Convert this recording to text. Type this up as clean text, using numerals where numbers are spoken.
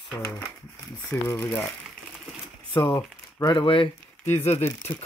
So let's see what we got. So right away, these are the